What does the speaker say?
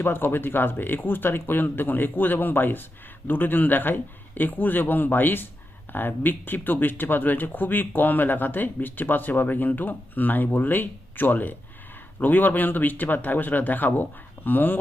বৃষ্টিপাত কবে থেকে আসবে? 21 তারিখ পর্যন্ত দেখুন, 21 এবং 22 দুটো দিন দেখাই। 21 এবং 22 বিক্ষিপ্ত বৃষ্টিপাত রয়েছে, খুবই কম এলাকাতে বৃষ্টিপাত সেভাবে কিন্তু নাই বললেই চলে। রবিবার পর্যন্ত বৃষ্টিপাত থাকবে, সেটা দেখাবো। মঙ্গল।